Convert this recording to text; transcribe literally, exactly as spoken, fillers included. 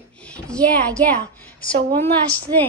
Yeah, yeah. So one last thing.